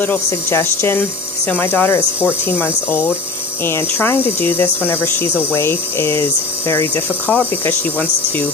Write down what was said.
Little suggestion. So my daughter is 14 months old, and trying to do this whenever she's awake is very difficult because she wants to